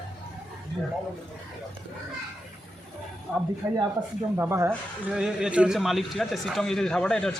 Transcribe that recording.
आप दिखाइए, आपका সিটং ধাবা है। এটা হচ্ছে মালিক, ঠিক আছে? সিটং এই যে ধাবাটা, এটা হচ্ছে।